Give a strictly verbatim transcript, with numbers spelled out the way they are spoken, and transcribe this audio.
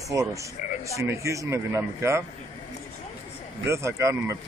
Φόρος. Συνεχίζουμε δυναμικά. Δεν θα κάνουμε.